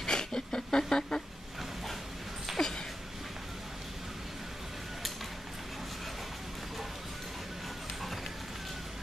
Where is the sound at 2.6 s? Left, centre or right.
Centre.